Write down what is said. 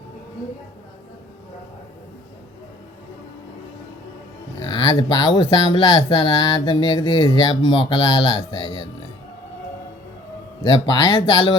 आज पाऊस थांबला असताना तर मी अगदी शाप मोकळा आला असता याच्यातनं. जर पाया चालवत.